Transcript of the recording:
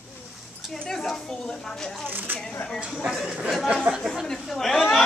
Yeah, there's a fool at my desk and he ain't here. He wants to fill out, I'm gonna fill out.